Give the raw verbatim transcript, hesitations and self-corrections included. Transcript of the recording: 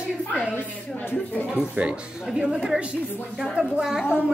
Two-Face. Two-Face. If you look at her, she's got the black on.